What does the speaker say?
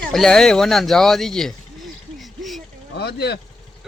એટલે એ વનાન જવા દીજે. હા.